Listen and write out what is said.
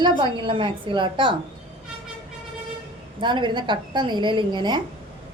ഭംഗിയുള്ള മാക്സികളാട്ടോ. ഇതാണ് വരുന്ന കട്ട നീലയിൽ ഇങ്ങനെ.